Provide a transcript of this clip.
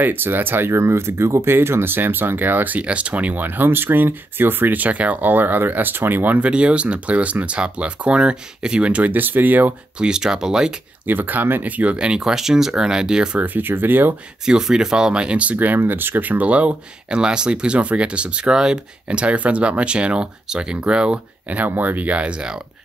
Right, so that's how you remove the Google page on the Samsung Galaxy S21 home screen. Feel free to check out all our other S21 videos in the playlist in the top left corner. If you enjoyed this video, please drop a like, leave a comment if you have any questions or an idea for a future video. Feel free to follow my Instagram in the description below. And lastly, please don't forget to subscribe and tell your friends about my channel so I can grow and help more of you guys out.